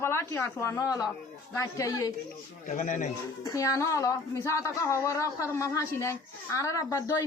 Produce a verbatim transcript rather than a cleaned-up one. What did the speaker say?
বলা টিয়া টোয়া নল গাছটাইয়ে টিয়া নল মিছা কথা খবর মা ফাঁসি নাই। আর আব্বা দই।